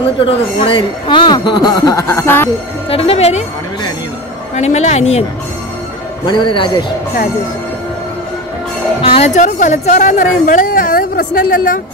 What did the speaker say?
ആ, ചേട്ടന്റെ പേര്? മണിമല അനിയൻ. മണിമല രാജേഷ്. രാജേഷ്. ആനച്ചോറ് കൊലച്ചോറാന്ന് പറയും. ഇവള് അത് പ്രശ്നമില്ലല്ലോ.